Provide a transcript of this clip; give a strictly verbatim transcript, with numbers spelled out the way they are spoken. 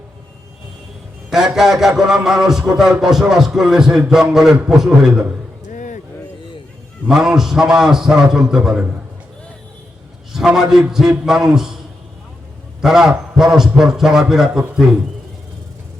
একা একা কোনো মানুষ কোথাও বসবাস করলে সে জঙ্গলের পশু হয়ে যাবে। মানুষ সমাজ ছাড়া চলতে পারে না। সামাজিক জীব মানুষ, তারা পরস্পর চলাফেরা করতে।